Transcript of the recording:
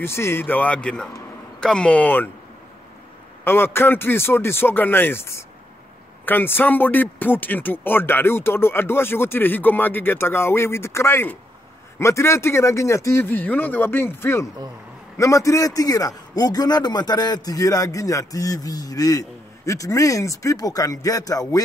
You see the Wagina. Come on. Our country is so disorganized. Can somebody put into order? Rĩu tondũ andũ acio gũtirĩ hingo mangĩgetaga away with crime. Matiretigĩra nginya TV. You know they were being filmed. Na matiretigĩra. Ũngĩona andũ mataretigĩra nginya TV rĩ, it means people can get away.